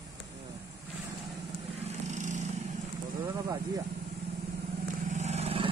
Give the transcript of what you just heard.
Ya. Saudara Pak Haji ya?